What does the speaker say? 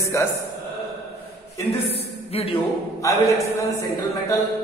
Discuss. In this video, I will explain central metal.